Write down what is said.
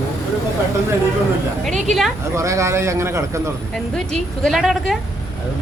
പെട്ടെന്ന് എണീക്കൊന്നുമില്ല. എണീക്കില്ല. അത് കുറെ കാലമായി അങ്ങനെ കിടക്കാൻ തുടങ്ങി. എന്ത് പറ്റി? സുഖമില്ലാതെ കിടക്കുക? അത്.